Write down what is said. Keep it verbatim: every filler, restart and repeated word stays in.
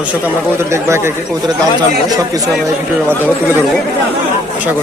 দর্শক, আমরা কবুতর দেখবো একে একে, কবুতরের দাম জানবো, সবকিছু আমরা এই ভিডিওর মাধ্যমে তুলে ধরবো আশা করি।